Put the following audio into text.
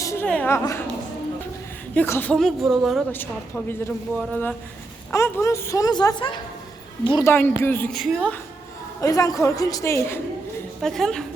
Şuraya. Ya kafamı buralara da çarpabilirim bu arada. Ama bunun sonu zaten buradan gözüküyor. O yüzden korkunç değil. Bakın.